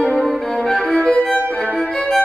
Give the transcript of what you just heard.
(no speech)